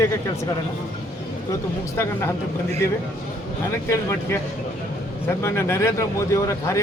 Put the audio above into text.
ಕೆಲಸಗಳನ್ನು ಇವತ್ತು ಮುಗಿಸ್ತಕ್ಕಂಥ ಹಂತಕ್ಕೆ ಬಂದಿದ್ದೇವೆ. ನನಗೆ ತಿಳಿದ ಮಟ್ಟಿಗೆ ಸನ್ಮಾನ್ಯ ನರೇಂದ್ರ ಮೋದಿಯವರ ಕಾರ್ಯ.